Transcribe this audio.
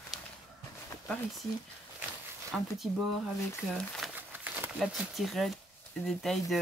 Par ici, un petit bord avec la petite tirette, détail de